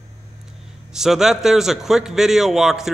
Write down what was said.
So that there's a quick video walkthrough.